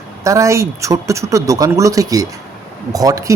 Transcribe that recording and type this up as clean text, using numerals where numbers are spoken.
তারা এই ছোট্ট ছোট্ট দোকানগুলো থেকে ঘট।